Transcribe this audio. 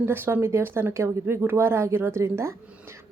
ಸ್ವಾಮಿ ದೇವಸ್ಥಾನಕ್ಕೆ ಹೋಗಿದ್ವಿ, ಗುರುವಾರ ಆಗಿರೋದ್ರಿಂದ.